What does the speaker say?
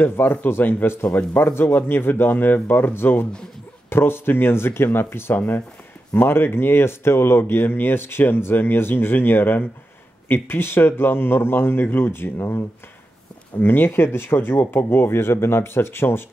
Warto zainwestować. Bardzo ładnie wydane, bardzo prostym językiem napisane. Marek nie jest teologiem, nie jest księdzem, jest inżynierem i pisze dla normalnych ludzi. No, mnie kiedyś chodziło po głowie, żeby napisać książkę.